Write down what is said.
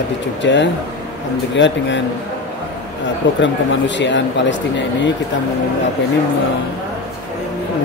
Di Jogja, alhamdulillah dengan program kemanusiaan Palestina ini kita.